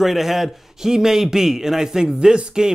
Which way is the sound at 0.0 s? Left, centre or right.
Centre.